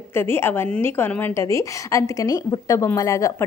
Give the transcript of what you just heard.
చెప్తుంది, అవన్నీ కొనమంటది. అందుకని బుట్ట బొమ్మలాగా.